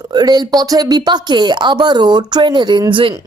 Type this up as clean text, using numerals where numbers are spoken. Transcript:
রেলপথে বিপাকে আবারও ট্রেনের ইঞ্জিন।